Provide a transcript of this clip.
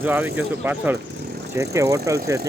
જો આવી ગયો છું પાછળ જેકે હોટલ છે.